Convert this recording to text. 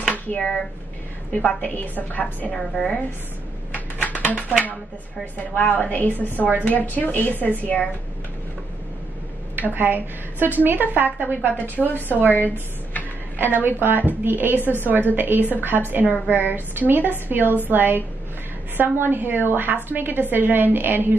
Here, we've got the Ace of Cups in reverse. What's going on with this person? Wow, and the Ace of Swords. We have two aces here. Okay, so to me, the fact that we've got the Two of Swords and then we've got the Ace of Swords with the Ace of Cups in reverse, to me this feels like someone who has to make a decision and who's